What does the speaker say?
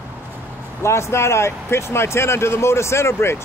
Last night I pitched my tent under the Montesano Bridge.